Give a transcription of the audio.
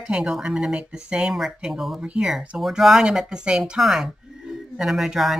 Rectangle, I'm going to make the same rectangle over here. So we're drawing them at the same time. Then I'm going to draw